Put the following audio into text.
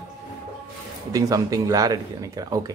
I think something glare அடிக்க நினைக்கிறேன். Okay.